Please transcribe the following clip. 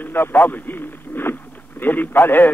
Павлин, великолепно.